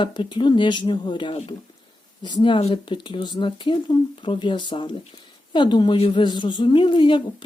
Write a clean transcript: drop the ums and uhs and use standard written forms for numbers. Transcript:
Петлю нижнього ряду. Зняли петлю з накидом, пров'язали. Я думаю, ви зрозуміли, як.